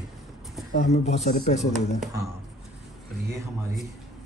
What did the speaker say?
और हमें बहुत सारे पैसे दे दें। हाँ, और ये हमारी।